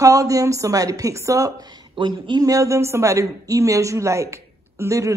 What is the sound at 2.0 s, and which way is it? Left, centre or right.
A woman's voice, right.